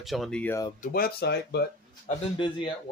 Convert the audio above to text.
On the website, but I've been busy at work.